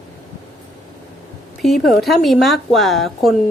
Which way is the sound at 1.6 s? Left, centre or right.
Centre.